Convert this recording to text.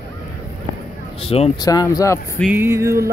Sometimes I feel